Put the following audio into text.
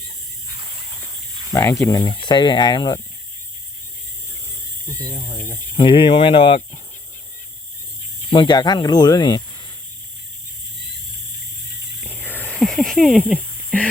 บางกินนั่นนี่ใส่ไปไอ้น้ำรถ ไม่ใช่หอยนะ นี่โมเมนดอก เมืองจากขั้นก็รู้แล้วนี่